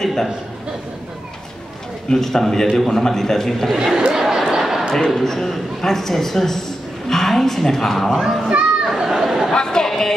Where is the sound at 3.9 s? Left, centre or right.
Centre.